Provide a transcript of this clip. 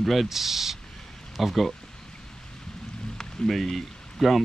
Reds. I've got me ground.